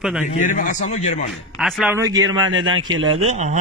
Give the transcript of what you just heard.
Основной Germaniya. Основной Germaniyadan keladi. Aha.